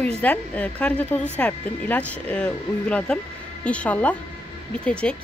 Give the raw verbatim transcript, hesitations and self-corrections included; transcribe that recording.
O yüzden e, karınca tozu serptim, ilaç e, uyguladım. İnşallah bitecek.